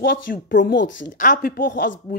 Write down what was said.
What you promote, how people will.